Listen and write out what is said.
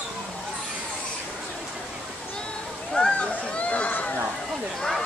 なあ。